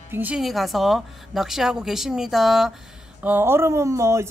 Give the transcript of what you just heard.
빙신이 가서 낚시하고 계십니다. 얼음은 뭐 이제.